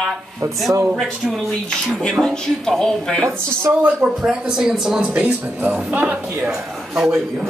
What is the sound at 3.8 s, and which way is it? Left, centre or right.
Speech, right.